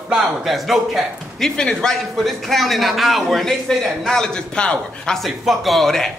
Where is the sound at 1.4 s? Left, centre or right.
Centre.